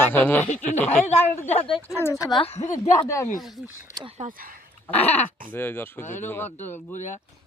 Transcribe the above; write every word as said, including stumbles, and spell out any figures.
খাবা। দে, ওই যার সুযোগ দিও না। বুড়িয়া।